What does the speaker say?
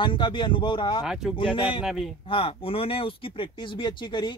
का भी अनुभव रहा। हाँ, चुक गया था अपना भी। हाँ, उन्होंने उसकी प्रैक्टिस भी अच्छी करी।